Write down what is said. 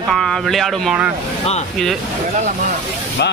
விளையாடுமான இது.